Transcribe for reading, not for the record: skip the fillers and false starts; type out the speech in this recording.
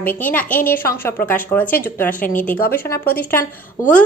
কিনা এ নিয়ে সংশয় প্রকাশ করেছে যুক্তরাষ্ট্রের নীতি গবেষণা প্রতিষ্ঠান।